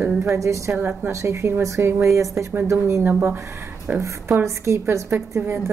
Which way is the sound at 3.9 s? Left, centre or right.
Right.